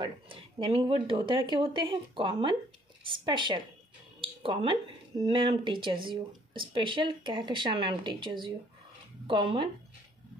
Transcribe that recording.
Naming word दो तरह के होते हैं, common, special. Common, ma'am teaches you. Special, Kahkashan ma'am teaches you. Common.